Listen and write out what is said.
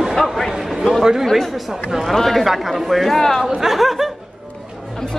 Oh, right. Or do we wait for something? No, I don't think it's that kind of place. Yeah, I'm so